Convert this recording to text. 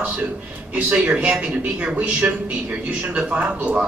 lawsuit. You say you're happy to be here. We shouldn't be here. You shouldn't have filed the lawsuit.